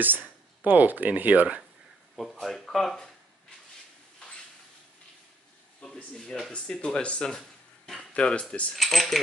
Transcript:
This bolt in here, what I cut, what is in here the situation, there is this. Okay.